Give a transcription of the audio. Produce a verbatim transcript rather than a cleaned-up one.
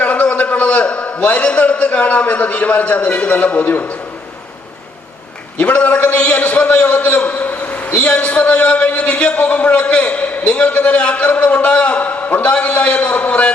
കടന്നു വന്നിട്ടുള്ളത് വരുന്നിടത്ത് കാണാമെന്ന് തീരുമാനിച്ചാന്ന് എനിക്ക് നല്ല ബോധ്യമുണ്ട്. ഇവിടെ നടക്കുന്ന ഈ അനുസ്മരണ യോഗത്തിലും ഈ അനുസ്മരണ യോഗം കഴിഞ്ഞ് തിരികെ പോകുമ്പോഴൊക്കെ നിങ്ങൾക്ക് നേരെ ആക്രമണം ഉണ്ടാകാം, ഉണ്ടാകില്ല എന്ന് ഉറപ്പ് പറയാൻ.